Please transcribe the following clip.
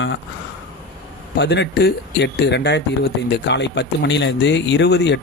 18/8/2025 காலை 10 மணிலேருந்து 20.